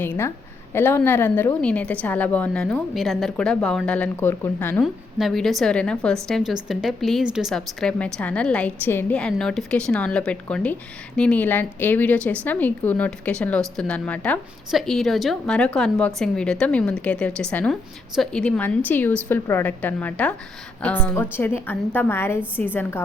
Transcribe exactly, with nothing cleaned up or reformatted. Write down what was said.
మేఘన. ఎలా ఉన్నారు అందరూ? నేనైతే చాలా బాగున్నాను. మీరందరూ కూడా బాగుండాలని కోరుకుంటున్నాను. నా వీడియోస్ ఎవరైనా ఫస్ట్ టైం చూస్తుంటే please do subscribe my channel, like చేయండి అండ్ నోటిఫికేషన్ ఆన్లో పెట్టుకోండి. నేను ఇలా ఏ వీడియో చేసినా మీకు నోటిఫికేషన్లో వస్తుందన్నమాట. సో ఈరోజు మరొక అన్బాక్సింగ్ వీడియోతో మీ ముందుకైతే వచ్చేసాను. సో ఇది మంచి యూస్ఫుల్ ప్రోడక్ట్ అనమాట. వచ్చేది అంత మ్యారేజ్ సీజన్.